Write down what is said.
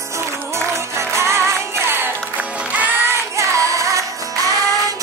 Úgy, hogy engedd, engedd, engedd.